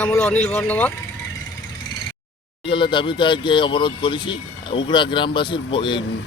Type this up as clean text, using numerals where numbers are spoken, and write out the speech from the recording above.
নাম হলো অনিল বর্ণমা। দাবিতে আজকে অবরোধ করেছি। উগড়া গ্রামবাসীর।